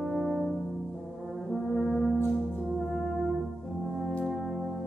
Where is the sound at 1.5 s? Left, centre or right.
Centre.